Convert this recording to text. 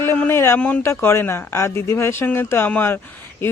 মনে হয় এমনটা করে না। আর দিদিভাইয়ের সঙ্গে তো আমার।